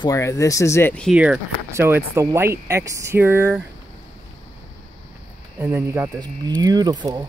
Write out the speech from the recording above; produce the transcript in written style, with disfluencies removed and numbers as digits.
For you. This is it here. So it's the white exterior, and then you got this beautiful